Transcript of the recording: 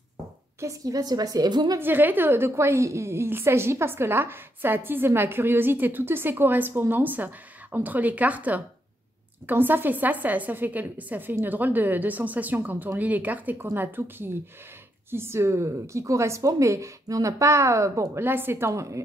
Qu'est-ce qui va se passer? Vous me direz de quoi il s'agit, parce que là, ça attise ma curiosité, toutes ces correspondances entre les cartes. Quand ça fait ça, ça fait une drôle de sensation quand on lit les cartes et qu'on a tout qui correspond, mais on n'a pas... Bon, là, c'est